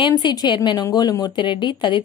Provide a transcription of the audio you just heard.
AMC chairman Ongole Murthy Reddy తదితరులు.